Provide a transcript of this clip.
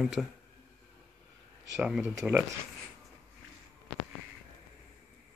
Samen met een toilet.